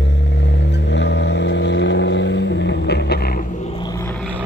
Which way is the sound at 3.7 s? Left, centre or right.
Centre.